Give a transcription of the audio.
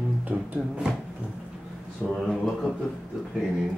So we're going to look up the painting.